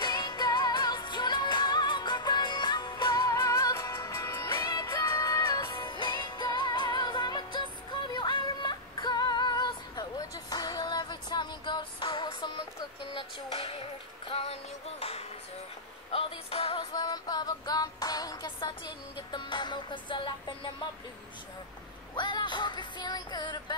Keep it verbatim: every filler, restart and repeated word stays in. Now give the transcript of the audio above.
Me girls, you no longer run my world. Me girls, me girls, I'ma just comb you out of my curls. How would you feel every time you go to school? Someone's looking at you weird, calling you a loser. All these girls wearing bubblegum pink. Guess I didn't get the memo, 'cause they're laughing at my blue shirt. Well, I hope you're feeling good about